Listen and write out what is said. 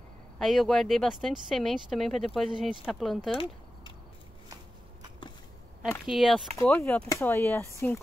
Aí eu guardei bastante semente também para depois a gente tá plantando. Aqui as couves, ó, pessoal, aí é assim.